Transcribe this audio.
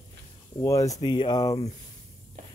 Was the